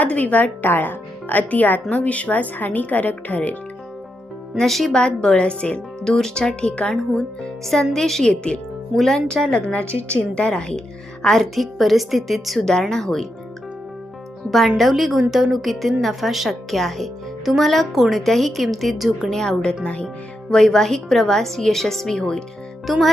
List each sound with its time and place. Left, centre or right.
0.0 s speech: left
4.5 s a woman's voice: centre
4.9 s speech: centre
6.1 s a woman's voice: centre
6.5 s a woman's voice: left
7.6 s a woman's voice: centre
8.3 s a woman's voice: left; by 12.5 s centre
12.5 s a woman's voice: centre
14.5 s a woman's voice: centre
19.3 s a woman's voice: centre
19.8 s speech: left
20.5 s a woman's voice: centre
22.9 s a woman's voice: centre